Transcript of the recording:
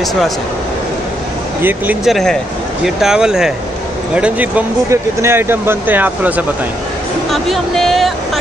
Face wash है, ये cleanser है, ये टावल है। मैडम जी, बम्बू के कितने आइटम बनते हैं, आप थोड़ा सा बताएं। अभी हमने।